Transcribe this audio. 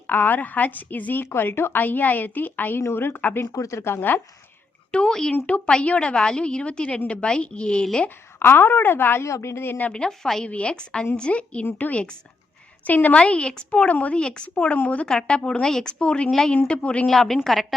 RH is equal to 5500 அப்படின்னு கொடுத்துருக்காங்க. Two into பையோட வேல்யூ 22/7. ஆரோட வேல்யூ அப்படின்றது என்ன அப்படின்னா 5x, 5 into X. So இந்த மாதிரி எக்ஸ் போடும்போது கரெக்டாக போடுங்க. எக்ஸ் போடுறீங்களா, இன்ட்டு போடுறீங்களா அப்படின்னு கரெக்டாக.